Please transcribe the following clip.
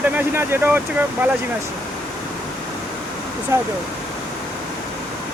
একটা মেশিন আছে, এটা হচ্ছে বালাজি মেশিন সাইডেও।